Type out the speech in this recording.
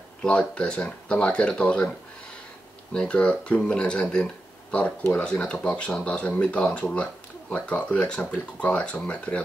Laitteeseen. Tämä kertoo sen niin 10 sentin tarkkuudella, siinä tapauksessa antaa sen mitan sulle vaikka 9,8 metriä.